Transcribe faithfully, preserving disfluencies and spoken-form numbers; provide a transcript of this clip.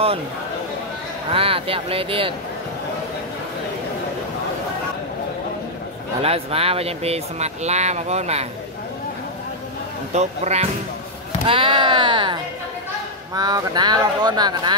នអាតាក់ផ្លេទៀតឥឡូវស្វាវិញពីស្មាត់ឡាបងប្អូនបាទបន្ទប់ប្រាំអាមកកដាលបងប្អូនបាទកដា។